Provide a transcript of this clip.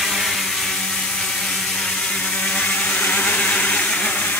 (no speech)